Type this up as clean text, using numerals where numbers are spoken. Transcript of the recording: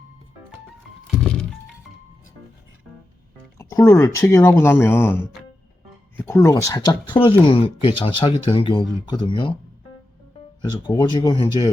쿨러를 체결하고 나면 이 쿨러가 살짝 틀어지는 게 장착이 되는 경우도 있거든요. 그래서 그거 지금 현재.